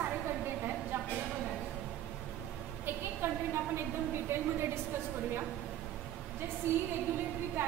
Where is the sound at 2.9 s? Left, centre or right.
Right.